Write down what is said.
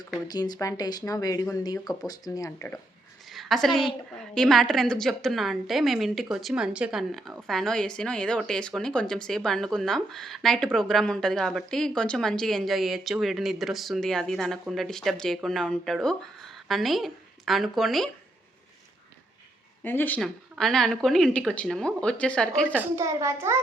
Jeans pant వేసినా వేడిగా ఉంది, ఉక్కపోస్తుంది అంటాడు. అసలు ఈ మ్యాటర్ ఎందుకు చెప్తున్నా అంటే, మేము ఇంటికి వచ్చి మంచిగా ఫ్యానో ఏసీనో ఏదో ఒకటి వేసుకొని కొంచెం సేపు పండుకుందాం, నైట్ ప్రోగ్రామ్ ఉంటుంది కాబట్టి కొంచెం మంచిగా ఎంజాయ్ చేయొచ్చు, వీడు నిద్ర వస్తుంది అది ఇది అనకుండా డిస్టర్బ్ చేయకుండా ఉంటాడు అని అనుకొని ఏం చేసినాం అని అనుకొని ఇంటికి వచ్చినాము. వచ్చేసరికి వచ్చిన తర్వాత.